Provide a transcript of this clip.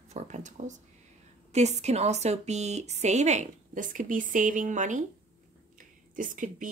Four of Pentacles. This can also be saving. This could be saving money. This could be